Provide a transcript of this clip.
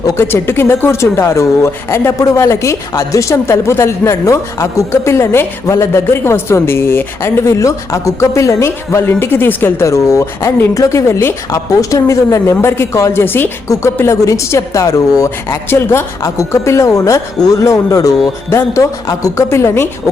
ఒక చెట్టు కింద కూర్చుంటారు. అండ్ అప్పుడు వాళ్ళకి అదృష్టం తలుపు తట్టినట్టు ఆ కుక్క పిల్లనే వాళ్ళ దగ్గరికి వస్తుంది. అండ్ వీళ్ళు ఆ కుక్క పిల్లని వాళ్ళ ఇంటికి తీసుకెళ్తారు. అండ్ ఇంట్లోకి వెళ్ళి ఆ పోస్టర్ మీద ఉన్న నెంబర్ కి కాల్ చేసి కుక్క పిల్ల గురించి చెప్తారు. యాక్చువల్ గా ఆ కుక్క పిల్ల ఓనర్ ఊర్లో ఉండడు. దాంతో ఆ కుక్క పిల్లని